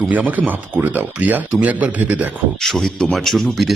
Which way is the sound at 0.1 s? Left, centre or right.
Right.